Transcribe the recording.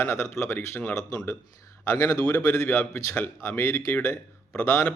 അത്തരത്തിലുള്ള പരീക്ഷണങ്ങൾ നടത്തുന്നുണ്ട്. അങ്ങനെ ദൂരപരിധി വ്യാപിപ്പിച്ചാൽ അമേരിക്കയുടെ പ്രധാന